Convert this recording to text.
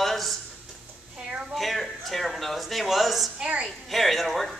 Was? Terrible. Terrible, no. His name was? Harry. Harry, that'll work.